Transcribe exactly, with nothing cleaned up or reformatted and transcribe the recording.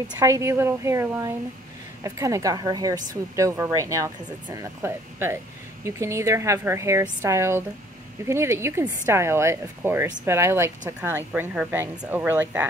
Tidy little hairline. I've kind of got her hair swooped over right now because it's in the clip, but you can either have her hair styled, you can either, you can style it, of course, but I like to kind of like bring her bangs over like that.